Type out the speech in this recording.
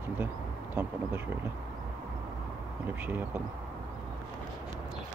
Şekilde tamponu da şöyle. Böyle bir şey yapalım.